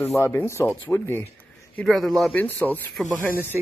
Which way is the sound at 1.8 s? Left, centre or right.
Centre.